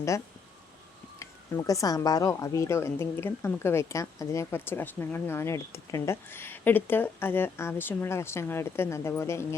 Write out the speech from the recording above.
നമുക്ക് സാമ്പാറോ അവിയലോ എന്തെങ്കിലും നമുക്ക് വയ്ക്കാം. അതിനെ കുറച്ച് കഷ്ണങ്ങൾ ഞാൻ എടുത്തിട്ടുണ്ട്. എടുത്ത് അത് ആവശ്യമുള്ള കഷ്ണങ്ങളെടുത്ത് നല്ലപോലെ ഇങ്ങനെ.